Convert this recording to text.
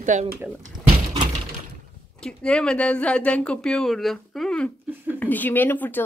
Ver bakalım. Kilitleyemeden zaten kapıya vurdu. Dişimi yeni fırçaladım.